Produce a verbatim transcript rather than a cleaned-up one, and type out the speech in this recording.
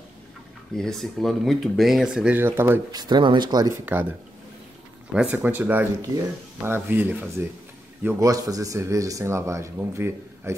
E recirculando muito bem, a cerveja já estava extremamente clarificada. Com essa quantidade aqui é maravilha fazer. E eu gosto de fazer cerveja sem lavagem. Vamos ver a